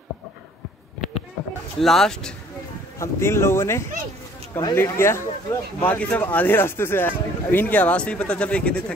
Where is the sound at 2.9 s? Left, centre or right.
Left.